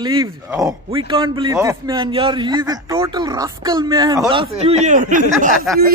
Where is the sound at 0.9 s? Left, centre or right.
Centre.